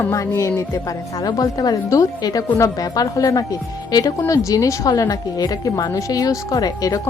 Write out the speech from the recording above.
মানিয়ে নিতে পারে। তারা বলতে পারে, দূর, এটা কোনো ব্যাপার হলে নাকি, এটা কোনো জিনিস হলে নাকি, এটা কি মানুষে ইউজ করে, এরকম।